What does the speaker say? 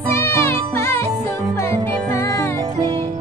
Sepa su padre madre.